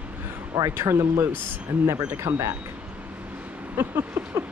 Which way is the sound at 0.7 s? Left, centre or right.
Right.